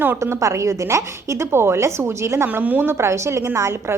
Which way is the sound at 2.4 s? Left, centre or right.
Right.